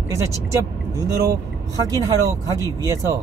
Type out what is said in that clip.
그래서 직접 눈으로 확인하러 가기 위해서.